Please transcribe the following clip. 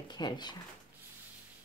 Kelche.